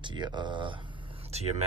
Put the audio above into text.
To your